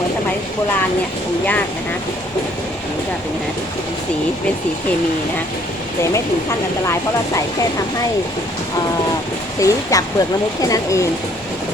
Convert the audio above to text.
มือนสมัยโบราณเนี่ยคงยากนะคะ อันนี้ก็เป็นนะเป็นสีเคมีนะคะแต่ไม่ถึงขั้นอันตรายเพราะเราใส่แค่ทำให้ สีจับเปลือกละมุดแค่นั้นเอง